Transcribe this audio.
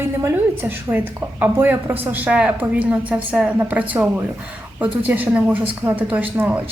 Не малюється швидко, або я просто ще повільно це все напрацьовую. Отут я ще не можу сказати точно.